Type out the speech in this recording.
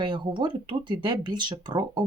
Я говорю, тут йде більше про.